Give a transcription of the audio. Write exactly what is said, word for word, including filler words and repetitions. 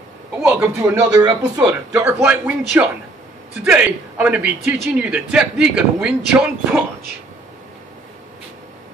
Welcome to another episode of Dark Light Wing Chun. Today, I'm going to be teaching you the technique of the Wing Chun Punch.